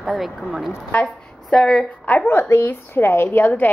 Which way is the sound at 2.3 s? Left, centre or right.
Left.